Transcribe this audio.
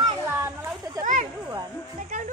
Pelan, malah udah jatuh duluan.